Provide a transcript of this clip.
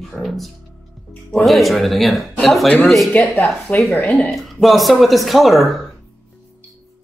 Prunes or Really? dates or anything in it. And the flavors. How do they get that flavor in it? Well, so with this color,